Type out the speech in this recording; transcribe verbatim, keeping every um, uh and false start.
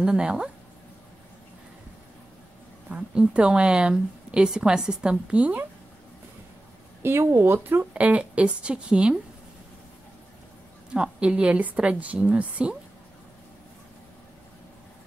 Nela. Tá? Então, é esse com essa estampinha. E o outro é este aqui. Ó, ele é listradinho assim.